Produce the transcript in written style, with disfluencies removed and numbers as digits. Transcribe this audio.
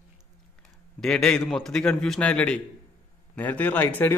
Day day, ഇത് മൊത്തത്തിൽ confusion ആയില്ലേടി. നേരത്തെ റൈറ്റ് സൈഡിൽ.